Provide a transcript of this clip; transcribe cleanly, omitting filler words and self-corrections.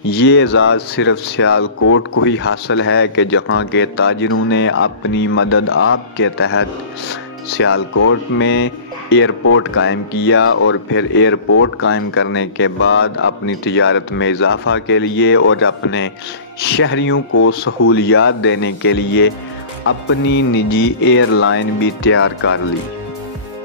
ये एज़ाज़ सिर्फ सियालकोट को ही हासिल है कि जहाँ के ताजिरों ने अपनी मदद आप के तहत सियालकोट में एयरपोर्ट कायम किया और फिर एयरपोर्ट कायम करने के बाद अपनी तिजारत में इजाफ़ा के लिए और अपने शहरियों को सहूलियात देने के लिए अपनी निजी एयरलाइन भी तैयार कर ली।